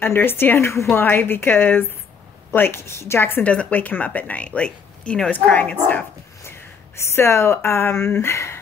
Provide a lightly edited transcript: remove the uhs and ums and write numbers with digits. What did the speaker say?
Understand why, because like Jackson doesn't wake him up at night, like, you know, he's crying and stuff. So,